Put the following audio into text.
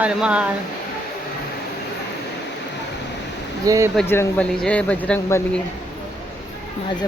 Hanuman. Jai Bajrangbali, Jai Bajrangbali. माझं.